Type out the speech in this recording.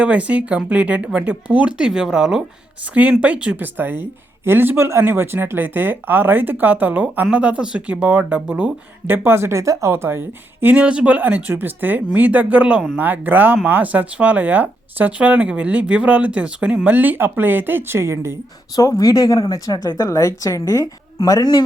KYC completed వంటి పూర్తి వివరాలు స్క్రీన్పై చూపిస్తాయి. ఎలిజిబుల్ అని వచ్చినట్లయితే ఆ రైతు ఖాతాలో అన్నదాత సుఖీభవ డబ్బులు డిపాజిట్ అయితే అవుతాయి. ఇన్ఎలిజిబుల్ అని చూపిస్తే మీ దగ్గరలో ఉన్న గ్రామ సచివాలయానికి వెళ్ళి వివరాలు తెలుసుకొని మళ్ళీ అప్లై అయితే చేయండి. సో వీడియో కనుక నచ్చినట్లయితే లైక్ చేయండి. మరిన్ని.